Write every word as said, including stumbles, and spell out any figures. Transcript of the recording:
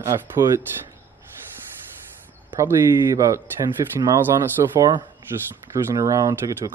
I've put probably about ten, fifteen miles on it so far. Just cruising around, took it to a